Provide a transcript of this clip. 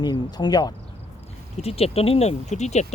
นินทองหยอด ชุดที่ 7 ต้นที่ 1 ชุดที่ 7